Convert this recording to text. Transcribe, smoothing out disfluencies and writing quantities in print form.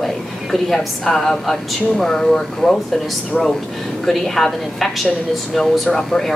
Could he have a tumor or a growth in his throat? Could he have an infection in his nose or upper airway?